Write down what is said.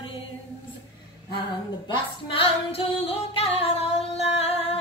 Is, and the best man to look at a lad.